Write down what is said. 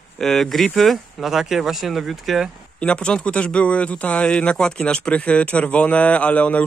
Gripy na takie właśnie nowiutkie. I na początku też były tutaj nakładki na szprychy czerwone, ale one już